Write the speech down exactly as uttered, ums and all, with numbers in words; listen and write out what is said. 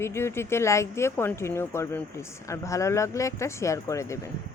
ভিডিওটিতে লাইক দিয়ে কন্টিনিউ করবেন প্লিজ, আর ভালো লাগলে একটা শেয়ার করে দেবেন।